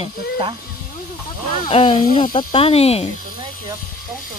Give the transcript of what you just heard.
Ờ, nó ta ta nè.